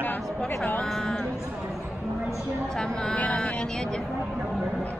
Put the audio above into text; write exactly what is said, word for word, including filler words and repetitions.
Paspor sama sama ini aja.